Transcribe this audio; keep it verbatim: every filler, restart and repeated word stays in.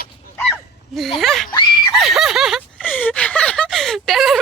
Taylor.